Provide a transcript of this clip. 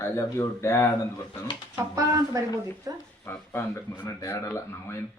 I love you dad ಅಂತ ಬರ್ತಾನು. ಪಪ್ಪ ಅಂತ ಬರಿಬೋದಿತ್ತು. ಪಪ್ಪ ಅನ್ಬೇಕು ಮಗನ, ಡ್ಯಾಡ್ ಅಲ್ಲ. ನಾವೇನು.